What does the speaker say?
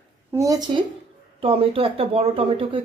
নিয়েছি টমেটো, একটা বড় টমেটোকে।